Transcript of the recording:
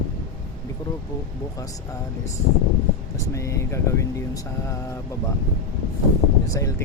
Hindi ko po bukas alis. Tapos may gagawin din sa baba. Yung sa LT.